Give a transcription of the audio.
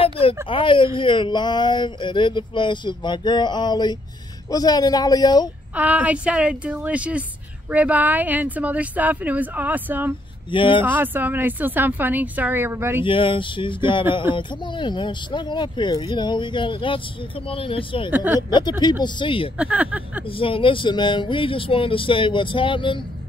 I am here live and in the flesh with my girl, Ollie. What's happening, Ollie-O? I just had a delicious ribeye and some other stuff, and it was awesome. Yes. It was awesome, and I still sound funny. Sorry, everybody. Yeah, she's got a, come on in, man. Snuggle up here. You know, we got it. That's, come on in. That's right. Let the people see you. So, listen, man, we just wanted to say what's happening.